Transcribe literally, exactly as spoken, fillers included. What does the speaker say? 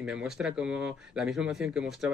Y me muestra como la misma emoción que mostraba.